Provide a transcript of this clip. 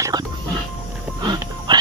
Likod.